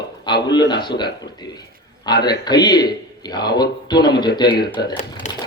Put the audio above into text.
ಆ ಹುಲ್ಲನ್ನು ಹಸುಗೆ ಹಾಕ್ಬಿಡ್ತೀವಿ. ಆದರೆ ಕೈ ಯಾವತ್ತೂ ನಮ್ಮ ಜೊತೆಯಾಗಿರ್ತದೆ.